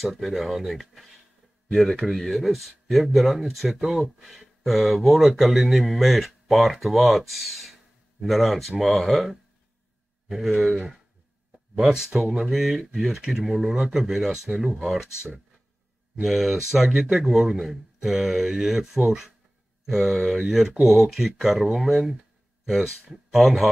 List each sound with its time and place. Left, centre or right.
0.0 s speech: centre
17.0 s speech: centre